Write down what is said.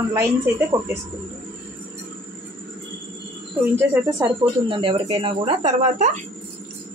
Lines అయితే కొట్టేసుకుంటాం. 2 inches అయితే సరిపోతుందండి ఎవరికైనా కూడా. తర్వాత.